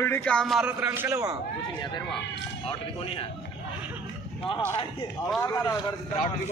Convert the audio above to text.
कहाँ मार रहा तेरा अंकल वहाँ? कुछ नहीं है तेरे वहाँ, आउट भी को नहीं है। हाँ। मार।